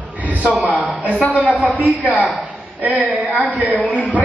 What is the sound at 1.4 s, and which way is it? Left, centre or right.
Speech, right.